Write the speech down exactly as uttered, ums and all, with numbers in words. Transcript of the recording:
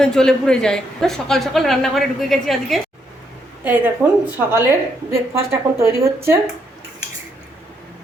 জ্বলে পুড়ে যায়। তো সকাল সকাল রান্নাঘরে ঢুকে গেছি আজকে। এই দেখুন, সকালের ব্রেকফাস্ট এখন তৈরি হচ্ছে।